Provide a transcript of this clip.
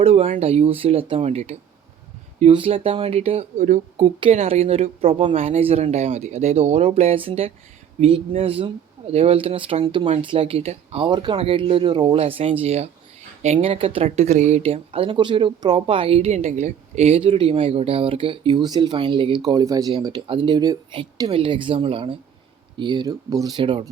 വേണ്ട UCL എത്താൻ വേണ്ടിയിട്ട്. UCL എത്താൻ വേണ്ടിയിട്ട് ഒരു കുക്ക് ചെയ്യാൻ അറിയുന്ന ഒരു പ്രോപ്പർ മാനേജർ ഉണ്ടായാൽ മതി. അതായത് ഓരോ പ്ലേയേഴ്സിന്റെ വീക്ക്നെസ്സും അതേപോലെ തന്നെ സ്ട്രെങ്ത്തും മനസ്സിലാക്കിയിട്ട് അവർക്ക് കണക്കായിട്ടുള്ളൊരു റോൾ അസൈൻ ചെയ്യുക, എങ്ങനെയൊക്കെ ത്രെട്ട് ക്രിയേറ്റ് ചെയ്യാം, അതിനെക്കുറിച്ചൊരു പ്രോപ്പർ ഐഡിയ ഉണ്ടെങ്കിൽ ഏതൊരു ടീമായിക്കോട്ടെ അവർക്ക് UCL ഫൈനലിലേക്ക് ക്വാളിഫൈ ചെയ്യാൻ പറ്റും. അതിന്റെ ഒരു ഏറ്റവും വലിയൊരു എക്സാമ്പിളാണ് ഈ ഒരു ബൊറുസിയ ഡോർട്ട്മുണ്ട്.